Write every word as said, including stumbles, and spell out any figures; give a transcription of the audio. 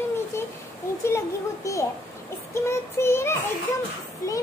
नीचे नीचे लगी होती है, इसकी मदद से ये ना एकदम स्लिम।